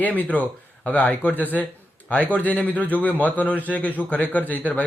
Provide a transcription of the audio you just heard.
એ મિત્રો હવે હાઈકોર્ટ જશે. હાઈકોર્ટ જઈને મિત્રો જોવું એ મહત્વનું છે કે શું ખરેખર ચૈતરભાઈ